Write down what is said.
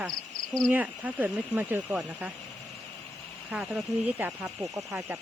พรุ่งนี้ถ้าเกิดไม่มาเจอก่อนนะคะ ค่ะสำหรับที่นี้ยายจ๋าพาปลูกก็พาจับ